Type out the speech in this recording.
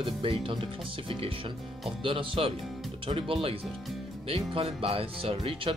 Debate on the classification of Dinosauria, the terrible lizard, name coined by Sir Richard